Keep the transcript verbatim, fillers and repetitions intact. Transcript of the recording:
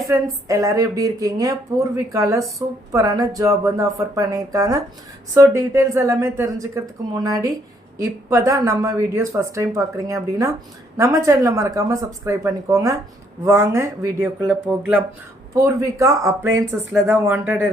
Friends, எல்லாரும் எப்படி இருக்கீங்க? பூர்விகால சூப்பரான ஜாப் வந்து ஆஃபர் பண்ணியிருக்காங்க. ஸோ டீட்டெயில்ஸ் எல்லாமே தெரிஞ்சுக்கிறதுக்கு முன்னாடி, இப்போ தான் நம்ம videos first time பார்க்குறீங்க அப்படின்னா நம்ம சேனலை மறக்காமல் சப்ஸ்கிரைப் பண்ணிக்கோங்க. வாங்க, வீடியோக்குள்ளே போகலாம். பூர்விகா அப்ளையன்சஸில் தான் வாண்டட்.